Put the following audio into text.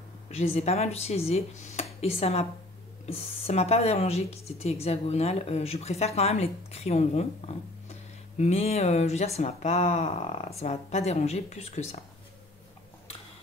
Je les ai pas mal utilisés et ça m'a pas dérangé qu'ils étaient hexagonales. Je préfère quand même les crayons ronds, hein. Mais je veux dire, ça m'a pas dérangé plus que ça.